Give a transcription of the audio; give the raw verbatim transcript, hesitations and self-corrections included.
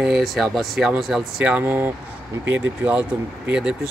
Se abbassiamo, se alziamo un piede più alto, un piede più